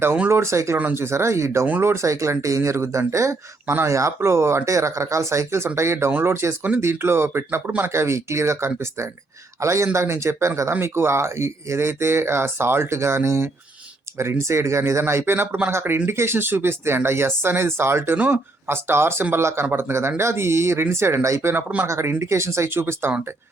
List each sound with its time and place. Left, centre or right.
0.3 s speech: right
0.8 s speech: right
1.0 s speech: right